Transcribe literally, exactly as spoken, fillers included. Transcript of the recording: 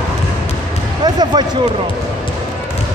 Ese fue churro.